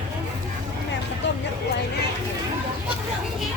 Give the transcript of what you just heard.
แม่ต้มยักษ์ไว้เนี่ย